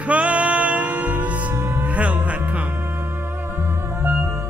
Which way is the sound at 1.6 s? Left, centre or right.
Right.